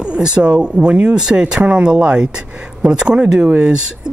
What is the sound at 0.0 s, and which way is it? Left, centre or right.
Speech, centre.